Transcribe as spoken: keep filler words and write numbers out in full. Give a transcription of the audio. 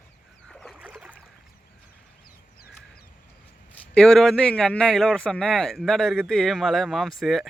இவர் வந்து எங்கள் அண்ணன் இளவரச அண்ணன். இந்தாண்ட இருக்கிறது ஏமலை மாம்சு.